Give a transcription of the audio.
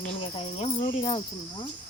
கேட்காதீங்க, மூடி தான் வச்சுருந்தோம்.